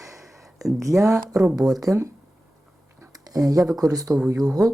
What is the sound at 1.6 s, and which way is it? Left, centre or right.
Speech, right.